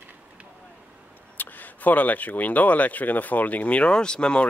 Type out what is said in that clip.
Four electric window, electric and folding mirrors, memory.